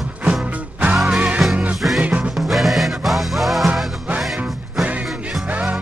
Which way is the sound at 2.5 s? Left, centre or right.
Centre.